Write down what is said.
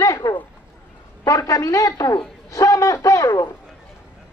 Lejos, porque Aminetu somos todos.